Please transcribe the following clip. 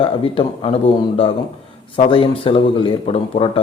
அவிட்டம் அனுபவம் உண்டாகும். சதயம் செலவுகள் ஏற்படும். புரட்டாதி.